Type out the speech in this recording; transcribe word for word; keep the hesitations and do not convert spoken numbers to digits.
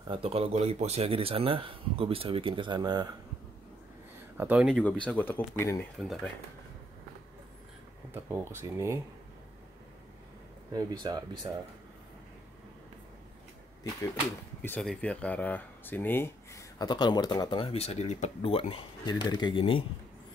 Atau kalau gue lagi posisi lagi di sana, gue bisa bikin ke sana. Atau ini juga bisa gue tekuk gini nih, bentar ya. Tekuk ke sini. Ini bisa bisa T V, aduh, bisa T V ke arah sini. Atau kalau mau di tengah-tengah bisa dilipat dua nih. Jadi dari kayak gini.